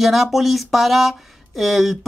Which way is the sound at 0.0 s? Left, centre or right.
Centre.